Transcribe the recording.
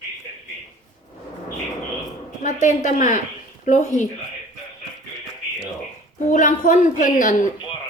มาเต้นตะมาโลหิต Joo. ผู้ลางคนเพิ่นอัน